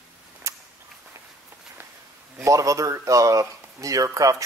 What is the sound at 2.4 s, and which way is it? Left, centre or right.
Speech, right.